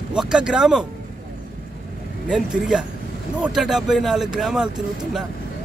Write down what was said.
ఒక్క గ్రామం నేను తిరిగా, 174 గ్రామాలు తిరుగుతున్నా.